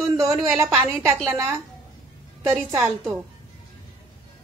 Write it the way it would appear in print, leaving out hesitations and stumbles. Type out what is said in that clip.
2 वेळा पाणी टाकलं ना तरी चालतो.